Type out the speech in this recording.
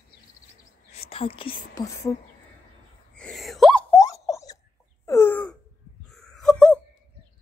Стакис болсон.